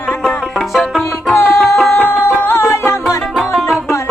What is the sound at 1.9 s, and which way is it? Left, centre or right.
Music, left.